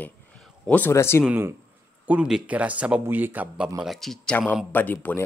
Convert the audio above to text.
O sɔrɔdasi ninnu, k'olu de kɛra sababu ye ka banbagaci camanba de bɔnɛ.